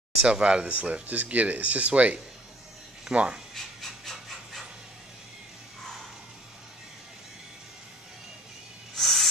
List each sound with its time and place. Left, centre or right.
0.2 s speech: centre
3.5 s wood: centre
8.9 s a sound: centre